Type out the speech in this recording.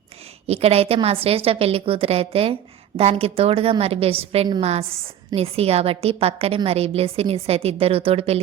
ఇక్కడైతే మా శ్రేష్ఠ పెళ్లి కూతురు అయితే దానికి తోడుగా మరి బెస్ట్ ఫ్రెండ్ మా నిస్సి కాబట్టి పక్కనే మరి బ్లెస్సీ నిస్సి అయితే ఇద్దరు తోడు పెళ్లి.